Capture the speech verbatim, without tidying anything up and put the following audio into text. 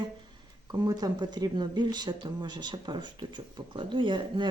Кому там потрібно більше, то може ще пару штучок покладу. Я не